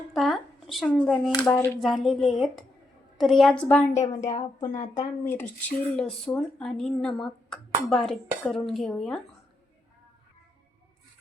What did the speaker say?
आता शेंगदाणे बारीक झालेले आहेत. तर याच भांड्यामध्ये आपण आता मिरची, लसूण आणि नमक बारीक करून घेऊया.